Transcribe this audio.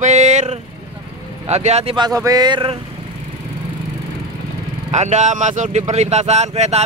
Sopir, hati-hati Pak Sopir. Anda masuk di perlintasan kereta.